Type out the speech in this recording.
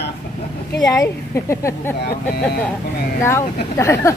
Cái gì? Đâu? Trời.